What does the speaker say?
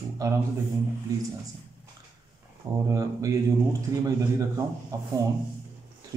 आराम से देख लेना प्लीज़ यहाँ से। और ये जो √3 मैं इधर ही रख रहा हूँ, अपॉन।